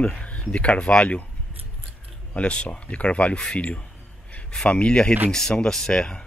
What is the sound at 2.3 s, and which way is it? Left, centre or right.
A man's voice, left.